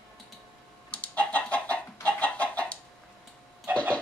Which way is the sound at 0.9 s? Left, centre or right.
Left.